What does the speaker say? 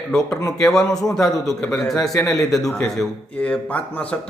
ડોક્ટરનું કહેવાનું શું થતું હતું કે પછી શેને લીધે દુખે છે એવું? એ પાંચમા છઠ્ઠા.